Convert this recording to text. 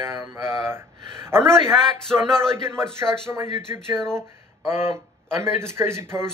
I'm really hacked, so I'm not really getting much traction on my YouTube channel. I made this crazy post.